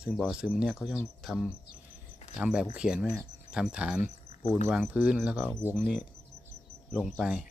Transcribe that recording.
ซึ่งบ่อซึมเนี่ยเขาต้องทำ ตามแบบผู้เขียนไว้ทำฐานปูนวางพื้นแล้วก็วงนี้ ลงไป